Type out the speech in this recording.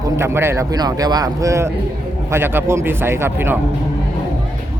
ผมจำไม่ได้แล้วพี่น้องแต่ว่าอำเภอ พยัคฆภูมิพิสัยครับพี่น้อง